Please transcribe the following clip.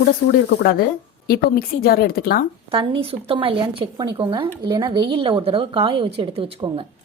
கூட சூடு இருக்கக்கூடாது. இப்போ மிக்சி ஜார் எடுத்துக்கலாம். தண்ணி சுத்தமாக இல்லையான்னு செக் பண்ணிக்கோங்க. இல்லைன்னா வெயிலில் ஒரு தடவை காய வச்சு எடுத்து வச்சுக்கோங்க.